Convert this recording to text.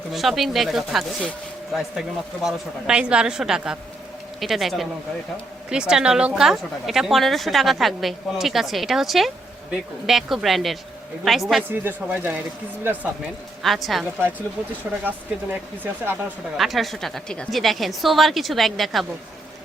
Shopping bag তো থাকছে। Price থাকবে মাত্র 1200 টাকা। প্রাইস 1200 টাকা। এটা দেখেন, ক্রিস্টান অলঙ্কার, এটা 1500 টাকা থাকবে। ঠিক আছে, এটা হচ্ছে বেকো। ব্যাকো ব্র্যান্ডের। প্রাইস দুবাই সিরিজে সবাই জানে, এটা কিসবিলার সাবমেন্ট। আচ্ছা। এগুলো প্রাইস ছিল 2500 টাকা, আজকের জন্য এক পিস আছে 1800 টাকা। 1800 টাকা, ঠিক আছে। যে দেখেন, সোভার কিছু ব্যাগ দেখাবো।